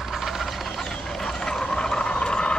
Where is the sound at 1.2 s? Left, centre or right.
Centre.